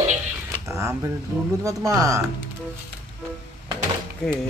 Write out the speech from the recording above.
Kita ambil dulu teman-teman. Oke.